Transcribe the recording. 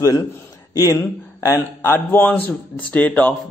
In an advanced state of